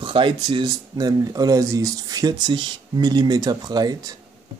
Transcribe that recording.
Breit sie ist, nämlich, oder sie ist 40 mm breit.